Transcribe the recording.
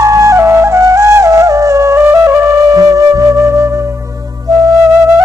(no speech)